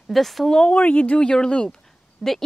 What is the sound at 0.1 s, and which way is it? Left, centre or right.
Speech, centre.